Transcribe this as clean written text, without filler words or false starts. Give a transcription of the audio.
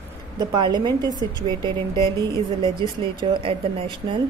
The parliament is situated in Delhi, is a legislature at the national.